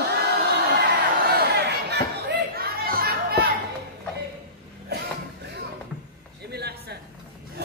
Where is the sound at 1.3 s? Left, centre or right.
Right.